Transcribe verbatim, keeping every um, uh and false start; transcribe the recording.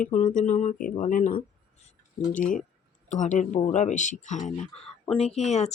কোনোদিনও আমাকে বলে না যে ঘরের বউরা বেশি খায় না। অনেকেই আছে।